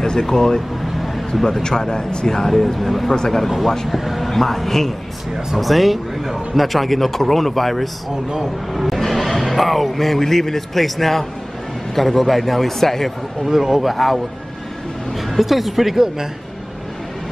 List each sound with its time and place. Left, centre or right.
0.0 s a woman's voice: centre
0.9 s a sound: centre
1.4 s speech: centre
2.5 s a man's voice: centre
3.4 s a man's voice: centre
4.3 s a woman's voice: centre
5.6 s a man's voice: centre
9.0 s a man's voice: centre
13.5 s speech: centre
13.9 s a man's voice: centre